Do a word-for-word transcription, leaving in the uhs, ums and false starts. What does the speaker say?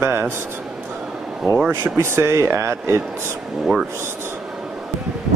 Best, or should we say at its worst.